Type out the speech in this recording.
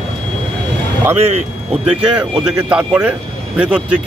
আমি ওদেরকে তারপরে ভেতর থেকে।